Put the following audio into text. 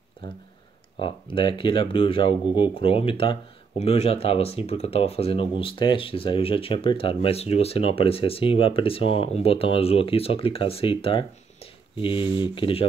Tá? Ó, daí aqui ele abriu já o Google Chrome, tá? O meu já tava assim porque eu tava fazendo alguns testes, aí eu já tinha apertado. Mas se de você não aparecer assim, vai aparecer um botão azul aqui, só clicar aceitar e que ele já